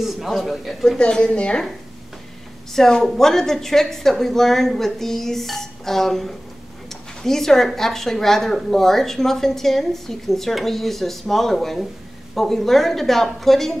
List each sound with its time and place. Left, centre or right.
0.0 s a man's voice: centre
0.8 s a woman's voice: centre
2.7 s a woman's voice: centre